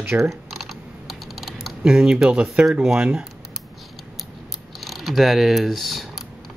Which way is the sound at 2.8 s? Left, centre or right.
Centre.